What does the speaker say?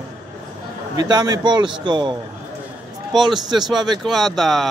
Witamy Polsko. W Polsce Sławek Łada.